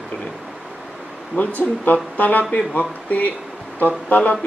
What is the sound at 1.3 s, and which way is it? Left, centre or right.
Speech, left.